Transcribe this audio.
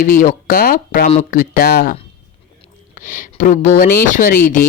యొక్క ప్రాముఖ్యత. భువనేశ్వరి.